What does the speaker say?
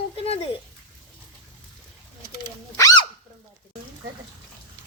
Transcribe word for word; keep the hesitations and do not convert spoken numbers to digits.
നോക്കുന്നത്.